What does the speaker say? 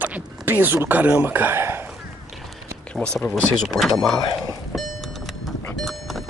Que peso do caramba, cara. Quero mostrar pra vocês o porta-mala.